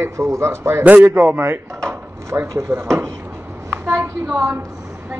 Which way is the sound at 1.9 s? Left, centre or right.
Right.